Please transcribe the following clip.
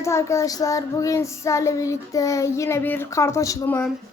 Evet arkadaşlar, bugün sizlerle birlikte yine bir kart açılımı.